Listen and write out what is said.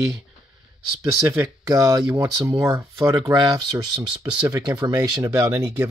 Specific, you want some more photographs or some specific information about any given